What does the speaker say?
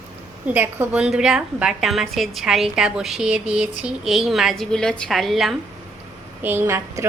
দেখো বন্ধুরা, বাটা মাছের ঝালটা বসিয়ে দিয়েছি। এই মাছগুলো ছাড়লাম এই মাত্র।